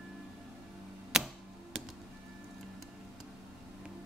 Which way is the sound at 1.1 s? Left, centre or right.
Centre.